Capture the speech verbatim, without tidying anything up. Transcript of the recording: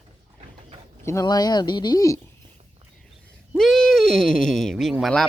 กินอะไรอ่ะดีดี นี่ วิ่งมารับ